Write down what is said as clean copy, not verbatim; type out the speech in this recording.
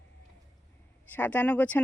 সাজানো গোছানো।